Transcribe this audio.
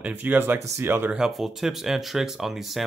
And if you guys like to see other helpful tips and tricks on the